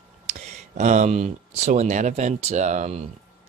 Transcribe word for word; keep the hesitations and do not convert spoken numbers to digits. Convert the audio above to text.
Um, so in that event, um,